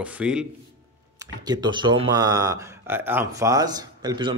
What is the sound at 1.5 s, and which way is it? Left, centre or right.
Speech, centre.